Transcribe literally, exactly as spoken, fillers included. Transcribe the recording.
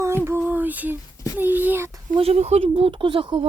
Ой, боже, привіт. Може, ви хоч будку заховали?